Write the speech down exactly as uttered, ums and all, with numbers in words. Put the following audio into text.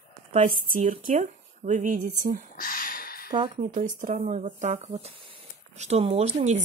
По стирке, вы видите. Так, не той стороной, вот так вот. Что можно, нельзя.